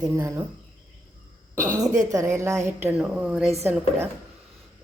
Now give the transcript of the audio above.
ನಾನು ಇದೇ ಥರ ಎಲ್ಲ ಹಿಟ್ಟನ್ನು, ರೈಸನ್ನು ಕೂಡ.